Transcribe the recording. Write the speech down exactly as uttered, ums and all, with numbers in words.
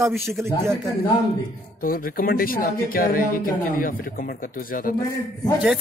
भी शक्ल इख्तियार कर। नाम देखा। तो रिकमेंडेशन आपकी क्या रहेगी, किन के लिए आप रिकमेंड करते हो ज्यादातर? जैसे।